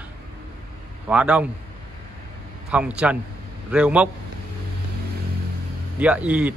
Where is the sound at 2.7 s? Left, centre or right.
Centre.